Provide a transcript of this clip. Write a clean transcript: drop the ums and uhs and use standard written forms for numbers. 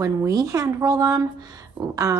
When we hand roll them,